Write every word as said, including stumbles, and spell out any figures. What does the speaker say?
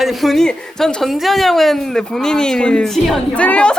아니 본인 전 전지현이라고 했는데 본인이 아, 전지현이요? 틀려서.